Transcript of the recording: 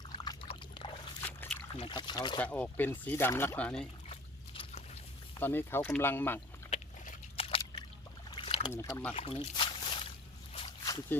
นะครับเขาจะออกเป็นสีดำลักษณะนี้ ตอนนี้เขากำลังหมัก นี่นะครับหมักตรงนี้ จริง